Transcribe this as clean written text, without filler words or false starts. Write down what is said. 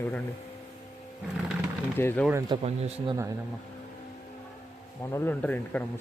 చూడండి, ఇంత ఏజ్లో కూడా ఎంత పని చేస్తుందో నాయనమ్మ. మనోళ్ళు ఉంటారు ఇంటికాడ.